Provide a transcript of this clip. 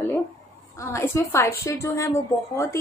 वाले। इसमें 5 शेड जो है वो बहुत ही।